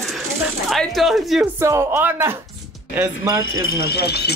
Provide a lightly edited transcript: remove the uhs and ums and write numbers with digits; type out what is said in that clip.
I told you so, ona. As much as nataka.